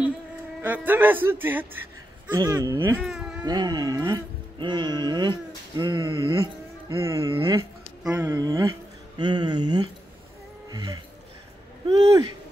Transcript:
Ap tonbe sou tèt. Ouy.